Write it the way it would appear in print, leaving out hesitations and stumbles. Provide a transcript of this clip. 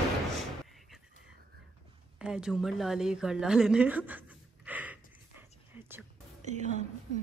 ए झूमर ला ले, घर ला लेने।